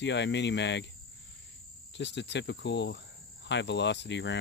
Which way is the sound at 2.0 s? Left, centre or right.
Left.